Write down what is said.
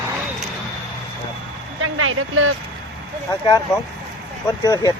จังใดเลิก อาการของคนเจอเห็ด